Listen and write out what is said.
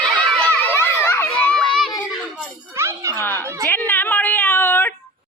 હા, જેને ના મળ્યું આઉટ.